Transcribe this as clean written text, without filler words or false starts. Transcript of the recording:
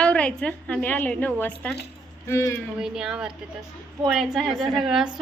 आवरायचं, आम्ही आलोय 9 वाजता. वहिनी आवरते तसं पोळ्याचा ह्याचा सगळा.